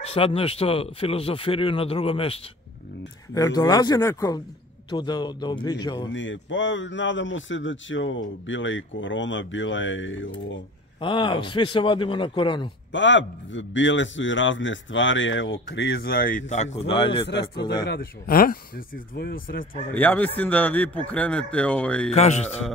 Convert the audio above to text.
Sad nešto filozofiraju na drugom mestu. Jel dolazi neko tu da obiđe ovo? Nije. Pa nadamo se da će ovo, bila je i korona, bila je i ovo. A, svi se vadimo na koronu. Pa, bile su i razne stvari, evo, kriza i tako dalje, tako da. Gradiš ovo? A? Jesi izdvojio sredstva da Ja mislim da vi pokrenete ovaj Kažete.